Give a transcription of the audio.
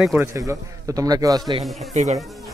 করেছে এগুলো। তো তোমরা কেউ আসলে এখানে থাকতেই পারো।